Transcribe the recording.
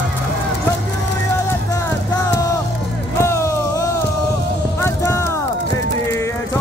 정주현 안타 안타. LG의.